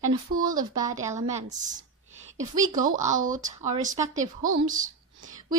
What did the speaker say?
and full of bad elements. If we go out our respective homes, we